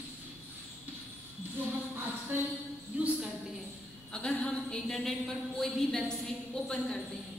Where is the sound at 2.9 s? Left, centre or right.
Right.